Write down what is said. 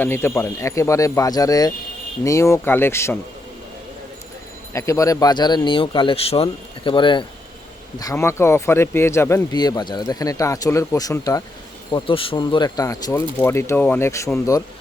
নিতে পারেন। একেবারে বাজারে নিউ কালেকশন, একেবারে বাজারে নিউ কালেকশন, একেবারে ধামাকা অফারে পেয়ে যাবেন বিয়ে বাজারে। দেখেন এটা আঁচলের পোষণটা কত সুন্দর একটা আঁচল, বডিটাও অনেক সুন্দর।